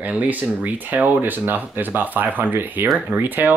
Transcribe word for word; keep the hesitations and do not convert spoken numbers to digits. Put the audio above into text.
At least in retail, there's enough, there's about five hundred here in retail.